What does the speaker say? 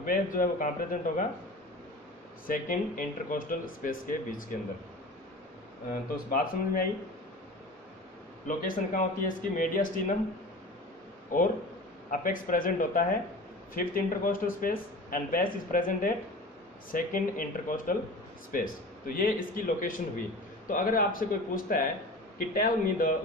Base जो है वो कहाँ प्रेजेंट होगा? Second intercostal space के बीच के अंदर। तो इस बात समझ में आई। लोकेशन कहाँ होती है इसकी? मीडियास्टिनम, और अपेक्स प्रेजेंट होता है fifth intercostal space and base is present at second intercostal space. तो ये इसकी लोकेशन हुई। तो अगर आपसे कोई पूछता है कि tell me the